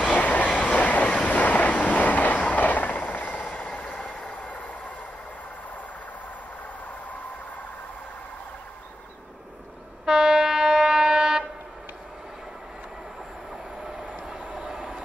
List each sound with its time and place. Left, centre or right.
0.1 s train: left
3.5 s vehicle: left
10.0 s train: centre
13.9 s train: right